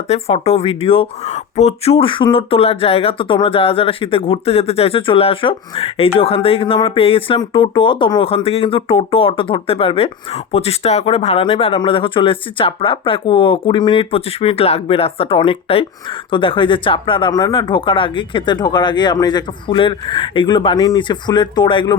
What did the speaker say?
Photo video প্রচুর সুন্দর তোলার জায়গা। তো তোমরা যারা যারা শীতে ঘুরতে যেতে চাইছো চলে আসো। এই যে ওখান থেকে কিন্তু আমরা পেয়ে গেছিলাম টোটো, তোমরা ওখান থেকে কিন্তু টোটো অটো ধরতে পারবে, 25 টাকা করে ভাড়া নেবে। আর আমরা দেখো চলে এসেছি চাপড়া, প্রায় 20 মিনিট 25 মিনিট লাগবে রাস্তাটা অনেকটাই। তো দেখো এই যে চাপড়া, আর আমরা না ঢোকার আগে, খেতে ঢোকার আগে আমরা এই যে একটা ফুলের এগুলো বানিয়ে নিচ্ছি, ফুলের তোড়া এগুলো।